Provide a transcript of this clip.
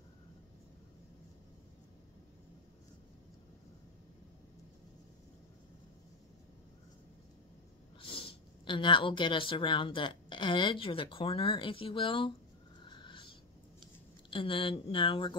And that will get us around the edge or the corner, if you will. And then now we're